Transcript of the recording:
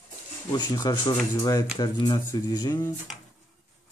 Очень хорошо развивает координацию движений.